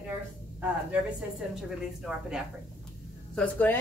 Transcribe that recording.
Nervous system to release norepinephrine. So it's going to